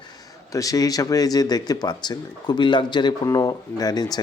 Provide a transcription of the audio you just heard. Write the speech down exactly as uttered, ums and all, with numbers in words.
তো সেই হিসাবে এই যে দেখতে পাচ্ছেন, খুবই লাক্সারিপূর্ণ ডাইনিং।